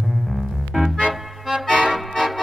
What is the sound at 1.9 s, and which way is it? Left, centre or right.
Accordion, centre.